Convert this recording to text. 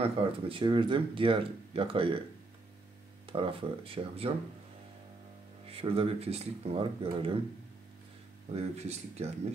Anakartımı çevirdim. Diğer yakayı tarafı şey yapacağım. Şurada bir pislik mi var? Görelim. Buraya bir pislik gelmiş.